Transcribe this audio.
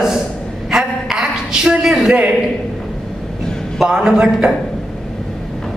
Have actually read Banabhatta?